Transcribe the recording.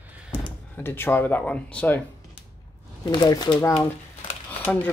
I did try with that one. So I'm going to go for around 100